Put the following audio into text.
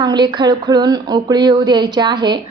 चांगली खळखळून उकळी येऊ द्यायची आहे.